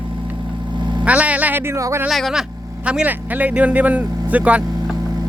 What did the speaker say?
อะไรให้ดินออกก่อนอะไรก่อนมาทำงี้แหละให้ดินมันสึกก่อน